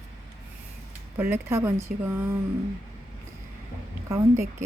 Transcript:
블랙탑은 지금 가운데 게.